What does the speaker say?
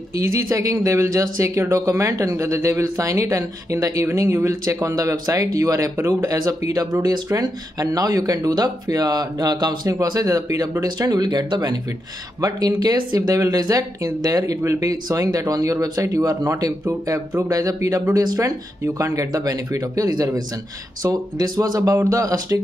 Easy checking, they will just check your document and they will sign it, and in the evening you will check on the website you are approved as a PWD student, and now you can do the counseling process as a PWD student, you will get the benefit. But in case if they will reject, in there it will be showing that on your website you are not approved as a PWD student, you can't get the benefit of your reservation. So this was about the strict.